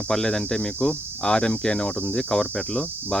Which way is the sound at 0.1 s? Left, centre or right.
Centre.